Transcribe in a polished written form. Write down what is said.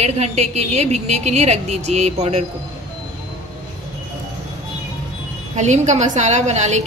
1.5 घंटे के लिए भीगने के लिए रख दीजिए ये पाउडर को। हलीम का मसाला बनाने।